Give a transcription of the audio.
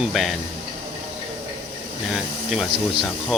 แบน นะฮะจังหวัดสมุทรสาคร